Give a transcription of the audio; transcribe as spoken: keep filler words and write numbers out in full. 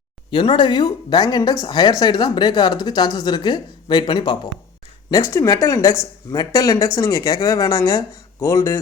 என்னோட view bank index higher side தான் break ஆகிறதுக்கு சான்சஸ் இருக்குது. வெயிட் பண்ணி பார்ப்போம். Next metal index. Metal index நீங்கள் கேட்கவே வேணாங்க. கோல்டு.